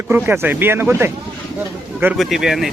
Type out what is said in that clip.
रुपयाचं आहे. बियाणं कोणतं आहे? घरगुती बियाणं आहे.